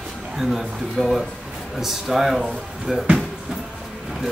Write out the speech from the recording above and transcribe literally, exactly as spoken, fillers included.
And I've developed a style that.